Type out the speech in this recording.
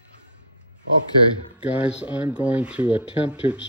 Okay, guys, I'm going to attempt to